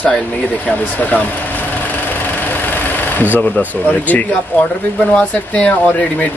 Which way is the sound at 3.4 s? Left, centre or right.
Left.